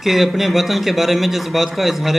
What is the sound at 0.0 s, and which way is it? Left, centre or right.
A man's voice, centre.